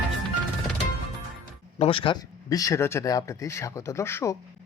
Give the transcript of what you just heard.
নমস্কার, বিশ্বের রচনায় আপনাদের স্বাগত। দর্শক,